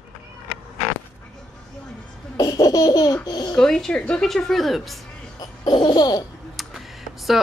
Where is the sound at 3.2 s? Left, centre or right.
Left.